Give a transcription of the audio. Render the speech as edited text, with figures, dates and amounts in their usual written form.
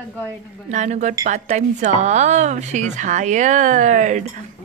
Nanu got part-time job. She's hired.